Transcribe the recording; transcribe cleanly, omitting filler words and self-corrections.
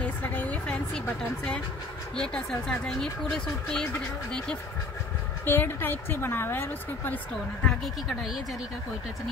Less लगाई हुई है, फैंसी बटन्स है, ये टसल्स आ जाएंगे। पूरे सूट पे ये देखिए पेड़ टाइप से बना हुआ है और उसके ऊपर स्टोन है, धागे की कढ़ाई है, जरी का कोई टच नहीं।